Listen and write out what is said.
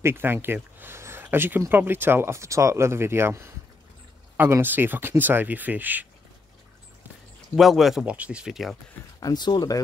Big thank you. As you can probably tell off the title of the video, I'm going to see if I can save your fish. Well worth a watch, this video. And it's all about